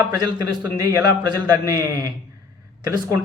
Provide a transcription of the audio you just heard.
ప్రజలు తెలుస్తుంది, ఎలా ప్రజలు దాన్ని తెలుసుకుంటారు?